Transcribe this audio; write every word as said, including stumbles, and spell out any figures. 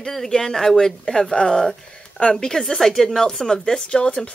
Did it again, I would have, uh, um, because this, I did melt some of this gelatin.